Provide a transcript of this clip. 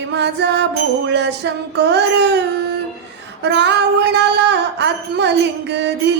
माझा भोळा शंकर, रावणाला आत्मलिंग दिले.